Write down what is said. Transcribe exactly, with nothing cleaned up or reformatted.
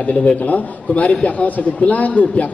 दिल वेकल कुमारी प्याख छगु पुलांगु प्याख।